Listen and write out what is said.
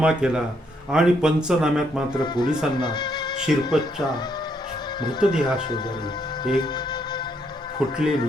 केला आणि पंचनाम्यात मात्र पोलिसांना शिरपतच्या मृतदेहाशेजारी एक फुटलेली.